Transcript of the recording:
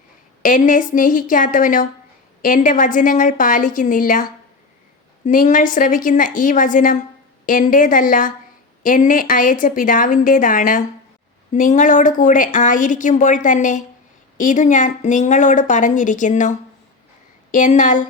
എന്നെ സ്നേഹിക്കാത്തവനോ എന്റെ വചനങ്ങൾ പാലിക്കുന്നില്ല. നിങ്ങൾ ശ്രവിക്കുന്ന ഈ വചനം എന്റേതല്ല, എന്നെ അയച്ച പിതാവിന്റേതാണ്. നിങ്ങളോട് കൂടെ ആയിരിക്കുമ്പോൾ തന്നെ ഇതു ഞാൻ നിങ്ങളോട് പറഞ്ഞിരിക്കുന്നു. എന്നാൽ